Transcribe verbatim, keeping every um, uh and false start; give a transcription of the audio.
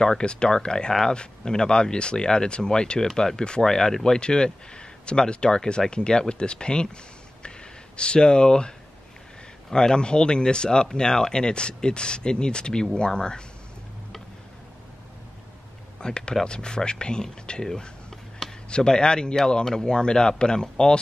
Darkest dark I have. I mean, I've obviously added some white to it, but before I added white to it, it's about as dark as I can get with this paint. So, all right, I'm holding this up now, and it's, it's, it needs to be warmer. I could put out some fresh paint too. So by adding yellow, I'm gonna warm it up, but I'm also